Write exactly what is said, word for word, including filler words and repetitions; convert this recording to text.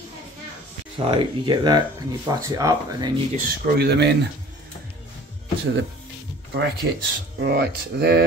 So you get that and you butt it up, and then you just screw them in to the brackets right there.